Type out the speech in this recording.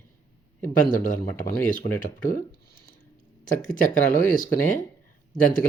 ఇబ్బంది ఉండదు అనమాట. మనం వేసుకునేటప్పుడు చక్కటి చక్రాలు వేసుకునే జంతికలు.